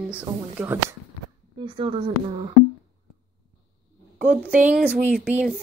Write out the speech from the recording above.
Oh my god. He still doesn't know. Good things we've been.